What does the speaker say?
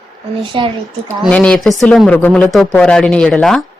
మనుష్య రీతిగా నేను ఎఫెసులో మృగములతో పోరాడిన ఎడల.